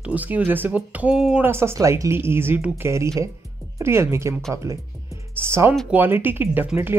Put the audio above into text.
तो उसकी वजह से वो थोड़ा सा slightly easy to carry है Realme के मुकाबले। साउंड क्वालिटी की डेफिनेटली।